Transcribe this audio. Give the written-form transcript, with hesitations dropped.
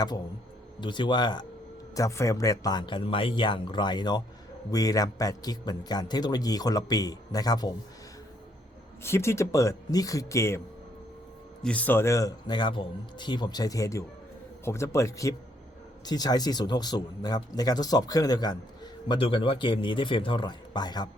ครับผม ดูซิว่า จะ frame rate ต่างกันไหมอย่างไรเนาะ VRAM 8 GB เหมือนกัน เทคโนโลยีคนละปีนะครับผม คลิปที่จะเปิดนี่คือเกม Disorder นะครับผมที่ผมใช้ test อยู่ ผมจะเปิดคลิป ที่ใช้ 4060 นะครับ ในการทดสอบเครื่องเดียวกัน มาดูกันว่าเกมนี้ได้เฟรมเท่าไหร่ ไปครับ